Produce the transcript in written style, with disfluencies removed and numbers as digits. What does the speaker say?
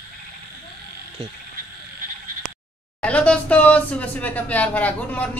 ठीक। हेलो दोस्तों, सुबह सुबह का प्यार भरा गुड मॉर्निंग।